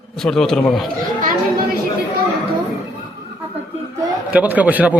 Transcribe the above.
कसं वाटतं वातावरण बघा. आम्ही मगाशी तिथं होतो, आता तिथं. त्या पथका बशीन आपण.